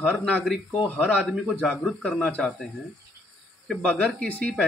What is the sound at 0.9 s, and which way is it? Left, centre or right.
Speech, centre.